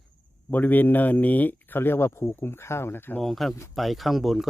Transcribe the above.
บริเวณเนินนี้เขาเรียกว่าภูคุ้มข้าวนะครับ มองข้างไปข้างบนก็